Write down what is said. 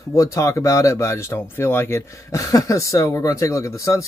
Would talk about it, but I just don't feel like it. So we're going to take a look at the Sun.